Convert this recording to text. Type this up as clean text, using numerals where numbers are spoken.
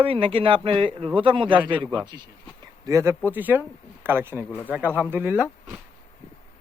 নাকি না আপনার রোজার মধ্যে আসবে এরকম? 2025-এর কালেকশন এগুলো। যাক আলহামদুলিল্লাহ।